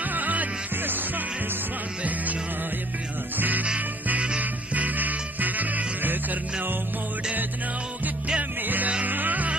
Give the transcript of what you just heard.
እሷን እሷን ብቻ የሚያስብ? ፍቅር ነው መውደድ ነው ግድ የሚለው።